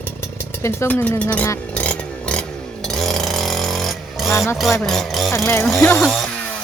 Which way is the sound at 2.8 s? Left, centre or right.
Centre.